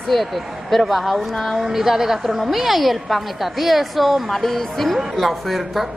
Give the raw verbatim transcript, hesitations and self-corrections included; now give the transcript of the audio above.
Siete, pero vas a una unidad de gastronomía y el pan está tieso, malísimo. La oferta.